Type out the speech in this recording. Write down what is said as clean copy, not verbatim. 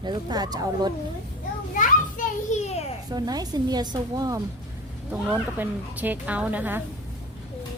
เดี๋ยวตุ๊กตาจะเอารถ So nice in here. So nice in here, so warm. ตรงโน้นก็เป็น check out นะคะ